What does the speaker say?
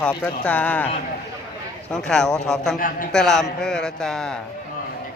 ท็อปแล้วจ้า สินค้าโอท็อปทั้งแต่ละอำเภอแล้วจ้า